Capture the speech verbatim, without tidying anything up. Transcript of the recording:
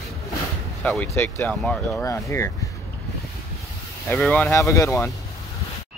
That's how we take down Mario around here. Everyone have a good one.